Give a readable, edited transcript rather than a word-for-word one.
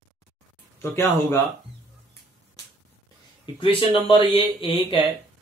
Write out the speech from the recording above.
तो क्या होगा, इक्वेशन नंबर ये 1 है।